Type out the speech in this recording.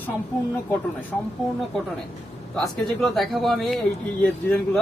সম্পূর্ণ কটনে, সম্পূর্ণ কটনে। তো আজকে যেগুলো দেখাবো আমি এই ডিজাইনগুলো।